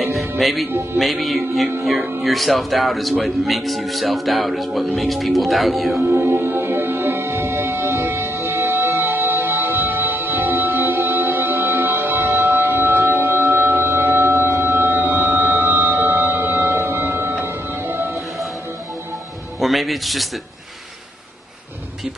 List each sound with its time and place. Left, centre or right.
0.0 s music: centre
0.9 s speech: centre
6.0 s music: right
6.7 s music: right
19.6 s music: centre